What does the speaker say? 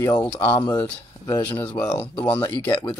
The old armored version as well, the one that you get with